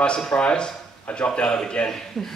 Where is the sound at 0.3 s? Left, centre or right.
Left.